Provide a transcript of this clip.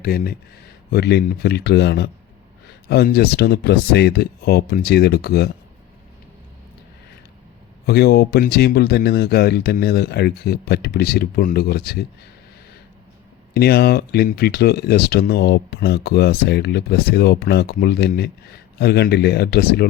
തന്നെ ഒരു Lin filter കാണാം. അതൊന്ന് ജസ്റ്റ് ഒന്ന് പ്രസ് ചെയ്ത് ഓപ്പൺ ചെയ്തെടുക്കുക. ഓക്കെ, ഓപ്പൺ ചെയ്യുമ്പോൾ തന്നെ നിങ്ങൾക്ക് അതിൽ തന്നെ അത് അഴുക്ക് പറ്റിപ്പിടിച്ചിരിപ്പുണ്ട് കുറച്ച്. ഇനി ആ Lin filter just ഒന്ന് ഓപ്പൺ ആക്കുക. ആ സൈഡിൽ പ്രസ് ചെയ്ത് ഓപ്പൺ ആക്കുമ്പോൾ തന്നെ അത് കണ്ടില്ലേ, ആ ഡ്രസ്സിലുള്ള.